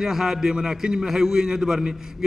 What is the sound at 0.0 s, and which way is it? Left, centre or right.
A man's voice, centre.